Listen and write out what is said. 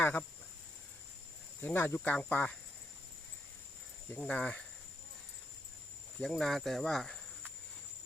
ครับ เถียงนาอยู่กลางป่า เถียงนา เถียงนาแต่ว่า